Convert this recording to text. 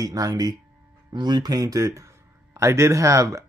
90, repaint it. I did have